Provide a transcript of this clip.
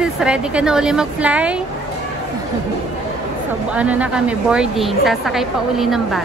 Ready ka na uli mag-fly? So, ano na kami, boarding. Sasakay pa uli ng bus.